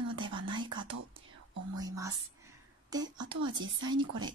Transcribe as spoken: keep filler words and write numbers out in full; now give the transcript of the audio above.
のではないかと思います。で、あとは実際にこれ。